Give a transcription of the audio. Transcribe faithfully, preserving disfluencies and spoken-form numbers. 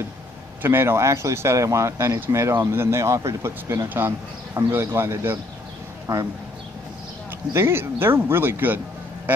Tomato. I actually said I want any tomato, and then they offered to put spinach on. I'm really glad they did. Um, they, they're really good.